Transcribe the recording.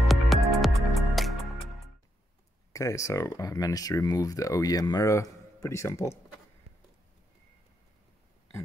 Okay, so I managed to remove the OEM mirror. Pretty simple. And